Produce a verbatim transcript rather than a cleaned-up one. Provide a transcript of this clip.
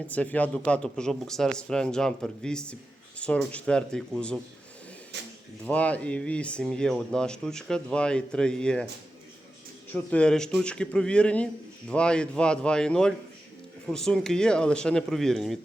Це Fiat Ducato Peugeot Boxer Citroen Jumper двісті сорок четвертий кузов. два і вісім є одна штучка, два і три є чотири штучки провірені, два і два, два і нуль. Форсунки є, але ще не провірені.